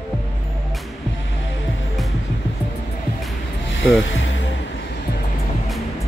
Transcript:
Evet.